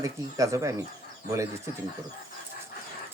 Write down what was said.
কী কাজ হবে আমি বলে দিচ্ছি, তিনি করুন।